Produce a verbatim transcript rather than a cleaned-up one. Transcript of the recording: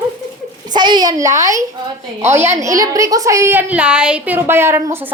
Sa'yo yan, Lai? Oo, te. O yan, ilibre ko sa'yo yan, Lai, pero bayaran mo sa